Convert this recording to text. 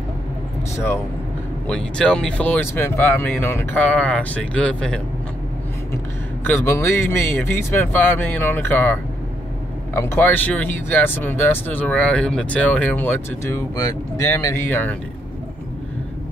So when you tell me Floyd spent $5 million on the car, I say good for him. Because believe me, if he spent $5 million on the car, I'm quite sure he's got some investors around him to tell him what to do, but damn it, he earned it.